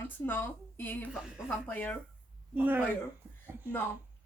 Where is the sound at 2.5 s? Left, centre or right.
Right.